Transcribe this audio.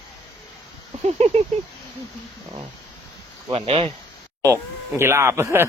อ้วนเอ้ย โอกมีลาบ